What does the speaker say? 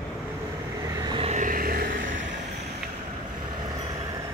(no speech)